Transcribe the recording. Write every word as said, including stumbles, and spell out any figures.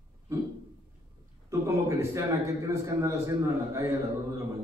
¿Mm? Tú como cristiana, ¿qué tienes que andar haciendo en la calle a las dos de la mañana?